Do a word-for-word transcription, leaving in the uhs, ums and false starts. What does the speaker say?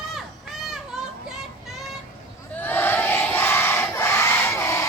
ห้าหกเจ็ดแปด